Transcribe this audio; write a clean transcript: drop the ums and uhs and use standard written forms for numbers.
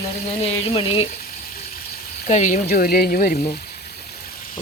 അന്നേരം ഞാൻ 7 മണി കഴിയും ജോലി കഴിഞ്ഞ് വരുമ്പോൾ.